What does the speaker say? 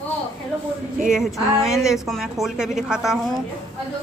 ये है झुनुएंद, इसको मैं खोल के भी दिखाता हूँ।